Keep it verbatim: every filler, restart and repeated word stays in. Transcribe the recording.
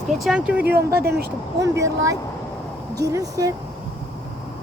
Geçenki videomda demiştim on bir like gelirse.